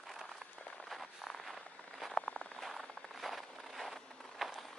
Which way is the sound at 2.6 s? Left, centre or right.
Centre.